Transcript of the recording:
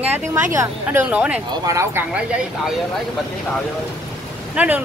Nghe tiếng máy chưa? Nó đường nổ này. Mà đâu cần lấy giấy tờ, lấy cái bịch giấy tờ vô. Nó đường.